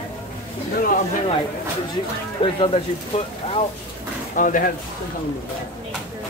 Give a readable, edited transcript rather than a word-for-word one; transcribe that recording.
No, I'm saying like, the stuff that she put out, they had something on the back.